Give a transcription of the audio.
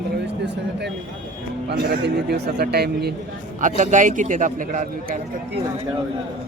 15-20 दिवसाचा टायमिंग. 15 ते 20 दिवसाचा टाइम घेईल. आता गाई किती आहेत आपल्याकडे आज विकायला?